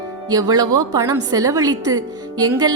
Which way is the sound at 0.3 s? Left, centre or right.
Centre.